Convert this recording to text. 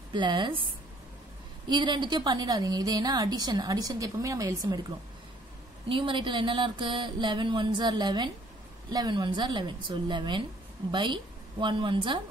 Plus இது ரெண்டுத்தையும் பண்ணிடாதீங்க. இது ஏன்னா அடிஷனுக்கு எப்பவுமே நம்ம எல்சிஎம் எடுக்கிறோம். நியூமரேட்டர் என்னெல்லாம் இருக்கு? 11 ones are 11, 11 ones are 11. So 11 by 1 ones are.